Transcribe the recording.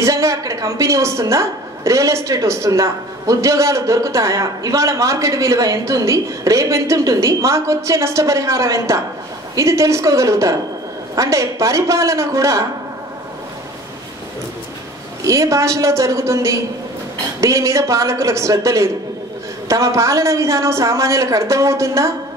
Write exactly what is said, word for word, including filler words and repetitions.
నిజంగా అక్కడ కంపెనీ వస్తుందా, రియల్ ఎస్టేట్ వస్తుందా, ఉద్యోగాలు దొరుకుతాయా, ఇవాళ మార్కెట్ విలువ ఎంత ఉంది, రేపు ఎంత ఉంటుంది, మాకొచ్చే నష్టపరిహారం ఎంత, ఇది తెలుసుకోగలుగుతారు. అంటే పరిపాలన కూడా ఏ భాషలో జరుగుతుంది, దీని మీద పాలకులకు శ్రద్ధ లేదు. తమ పాలన విధానం సామాన్యులకు అర్థమవుతుందా?